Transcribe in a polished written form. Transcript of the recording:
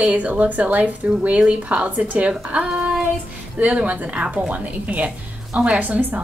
Looks at life through Whaley positive eyes. The other one's an apple one that you can get. Oh my gosh, let me smell.